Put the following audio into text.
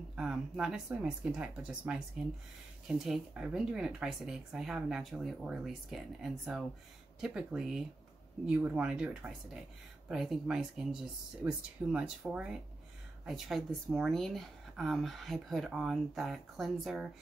Not necessarily my skin type, but just my skin can take. I've been doing it twice a day because I have naturally oily skin. And so typically you would want to do it twice a day. But I think my skin just, it was too much for it. I tried this morning. I put on that cleanser.